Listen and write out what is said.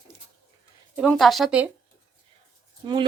এবং তার সাথে মূলো।